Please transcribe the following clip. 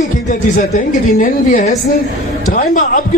Hinter dieser Denke, die nennen wir Hessen, dreimal abge.